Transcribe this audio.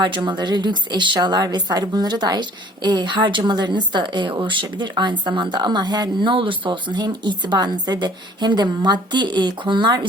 Harcamaları, lüks eşyalar vesaire, bunlara dair harcamalarınız da oluşabilir aynı zamanda. Ama her ne olursa olsun hem itibarınıza de hem de maddi konular.